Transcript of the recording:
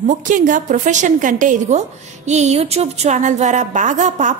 ముఖ్యంగా ప్రొఫెషన్ కంటే ఇదిగో ఈ యూట్యూబ్ ఛానల్ ద్వారా బాగా.